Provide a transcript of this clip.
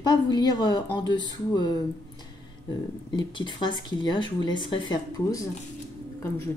Pas vous lire en dessous les petites phrases qu'il y a, je vous laisserai faire pause, comme je